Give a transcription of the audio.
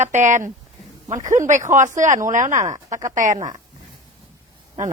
แตน มันขึ้นไปคอเสื้อหนูแล้วน่ะ ตั๊กแตนน่ะ นั่นน่ะ